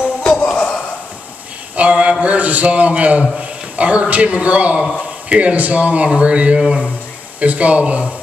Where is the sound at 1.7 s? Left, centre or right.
Right.